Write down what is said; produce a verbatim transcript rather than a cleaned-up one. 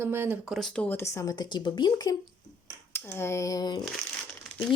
На мене використовувати саме такі бобінки.